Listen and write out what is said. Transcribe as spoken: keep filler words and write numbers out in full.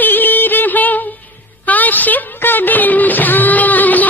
है आशिक का दिल जाना।